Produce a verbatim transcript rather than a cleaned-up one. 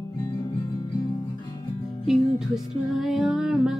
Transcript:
You twist my arm.